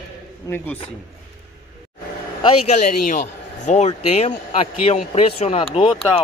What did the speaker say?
Negocinho. Aí, galerinha, ó, voltemos. Aqui é um pressionador, tá?